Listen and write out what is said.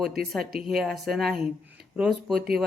पोथीसाठी हे आसन आहे. रोज पोथी.